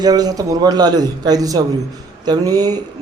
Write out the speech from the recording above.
ज्यावेळेस आता मुरबाडला आले होते काही दिवसापूर्वी, त्यांनी.